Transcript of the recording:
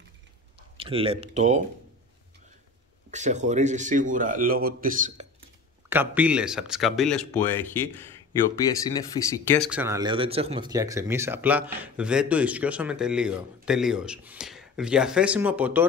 Λεπτό, ξεχωρίζει σίγουρα λόγω της καμπύλες, από τις καμπύλες που έχει, οι οποίες είναι φυσικές, ξαναλέω, δεν τις έχουμε φτιάξει εμείς, απλά δεν το ισιώσαμε τελείως. Διαθέσιμο από τώρα.